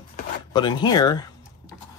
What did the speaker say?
But in here,